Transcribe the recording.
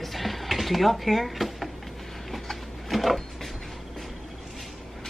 Do y'all care?